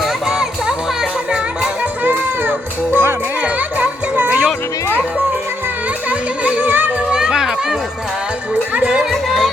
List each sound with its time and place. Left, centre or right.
0.0 s music: centre
1.3 s music: right
2.0 s music: right
3.4 s music: right
6.1 s music: right
6.7 s children playing: right
7.1 s music: centre
8.7 s music: right
9.0 s music: centre